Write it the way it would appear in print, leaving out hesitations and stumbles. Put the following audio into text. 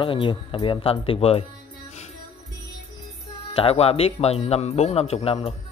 Rất là nhiều, tại vì âm thanh tuyệt vời, trải qua biết mà 40-50 năm rồi.